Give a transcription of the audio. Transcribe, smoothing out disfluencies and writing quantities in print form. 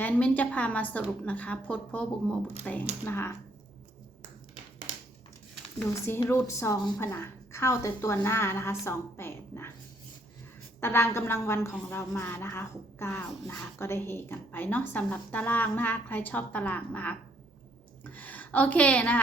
แอดมินจะพามาสรุปนะคะโพดโพบุกโมบุกแตงนะคะ ดูซิรูดซองพะนะเข้าแต่ตัวหน้านะคะ28นะ ตารางกำลังวันของเรามานะคะ69นะคะ ก็ได้เฮกันไปเนาะสำหรับตารางนะคะ ใครชอบตารางนะคะ โอเคนะคะ